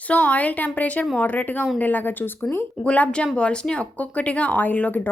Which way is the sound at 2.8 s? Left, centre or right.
Centre.